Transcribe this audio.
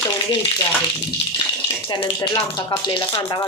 घ्यायचं आहे. त्यानंतर लांबा कापलेला कांदा.